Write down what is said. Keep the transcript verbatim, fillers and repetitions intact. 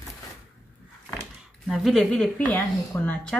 Na vile vile pia niko na.